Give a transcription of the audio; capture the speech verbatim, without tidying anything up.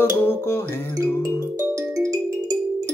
Correndo.